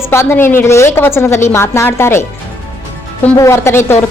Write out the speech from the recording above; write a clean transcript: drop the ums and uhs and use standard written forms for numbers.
ಸ್ಪಂದನೆ ನೀಡದೆ ಏಕವಚನದಲ್ಲಿ ಮಾತನಾಡ್ತಾರೆ. ಹುಂಬು ವರ್ತನೆ.